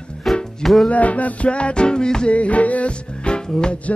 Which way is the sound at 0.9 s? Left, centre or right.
Left.